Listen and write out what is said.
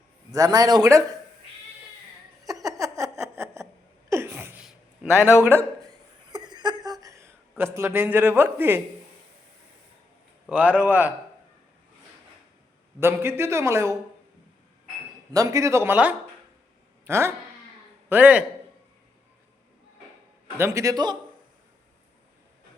जा, नाही ना उघडत, नाही ना उघडत. कसलं डेंजर आहे बघ ते. वा रे वा, धमकीत देतोय मला हो, धमकी देतो का मला? हा, अरे धमकी देतो.